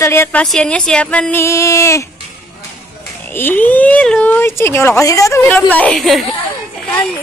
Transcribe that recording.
Kita lihat pasiennya siapa nih? Ih, lucu. Nyolok kasih tuh film baik.